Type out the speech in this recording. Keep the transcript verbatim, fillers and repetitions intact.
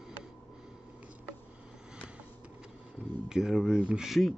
Gavin Sheets.